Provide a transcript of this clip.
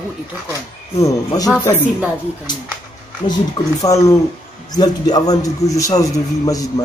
Huɗi to quoi. Non, Majid. Pas facile la vie quand même. Majid, ko mi falno yaltude aventure, que je change de vie, Majid.